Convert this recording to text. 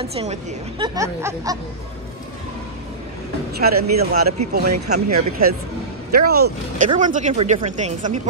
With you. All right, thank you. Try to meet a lot of people when you come here because everyone's looking for different things. Some people